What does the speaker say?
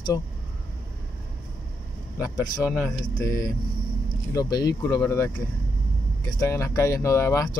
Las personas, y los vehículos, ¿verdad? Que están en las calles no da abasto.